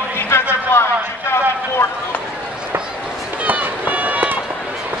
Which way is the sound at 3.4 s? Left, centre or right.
Right.